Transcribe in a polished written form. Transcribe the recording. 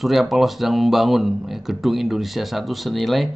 Surya Paloh sedang membangun Gedung Indonesia 1 senilai